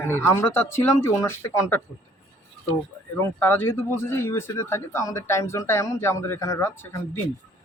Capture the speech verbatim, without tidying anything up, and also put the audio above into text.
আমরা চাচ্ছিলাম যে ওনার সাথে কন্ট্যাক্ট করতে। তো এবং তারা যেহেতু বলছে যে ইউএসএতে থাকে, তো আমাদের টাইম জোনটা এমন যে আমাদের এখানে রাত, সেখানে দিন।